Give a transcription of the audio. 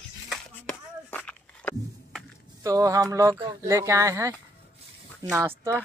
तो हम लोग लेके आए हैं नाश्ता।